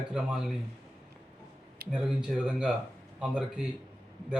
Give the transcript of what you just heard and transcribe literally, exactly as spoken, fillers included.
కార్యక్రమాల్ని నిర్వహించే విధంగా అందరికీ.